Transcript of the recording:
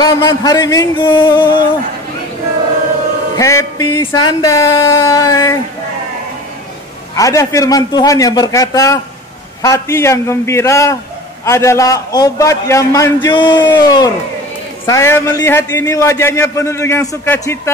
Selamat hari Minggu. Happy Sunday. Ada firman Tuhan yang berkata, hati yang gembira adalah obat yang manjur. Saya melihat ini wajahnya penuh dengan sukacita.